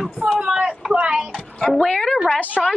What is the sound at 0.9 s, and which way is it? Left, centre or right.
Speech, right.